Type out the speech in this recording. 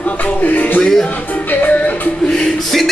Well, see.